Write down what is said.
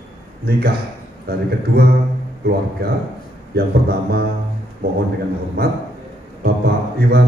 Nikah dari kedua keluarga. Yang pertama, mohon dengan hormat Bapak Iwan.